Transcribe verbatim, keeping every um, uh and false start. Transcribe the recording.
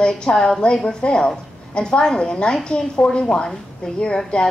Child labor failed. And finally, in nineteen forty-one, the year of Dad.